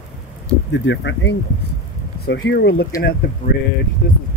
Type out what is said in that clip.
the different angles. So here we're looking at the bridge. This is